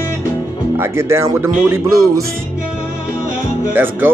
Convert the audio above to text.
I get down with the Moody Blues. Let's go.